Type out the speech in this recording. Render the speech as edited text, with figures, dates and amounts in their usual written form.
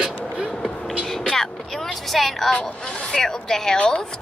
Nou, jongens, we zijn al ongeveer op de helft.